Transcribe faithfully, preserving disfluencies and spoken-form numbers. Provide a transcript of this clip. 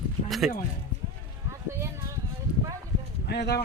અહીંયા.